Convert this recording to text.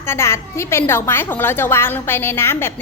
กระดาษที่เป็นดอกไม้ของเราจะวางลงไปในน้ำแบบ